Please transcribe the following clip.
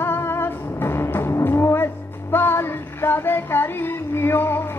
No es falta de cariño.